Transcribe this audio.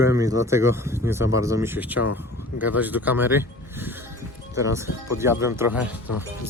I dlatego nie za bardzo mi się chciało gadać do kamery. Teraz podjadłem trochę, to.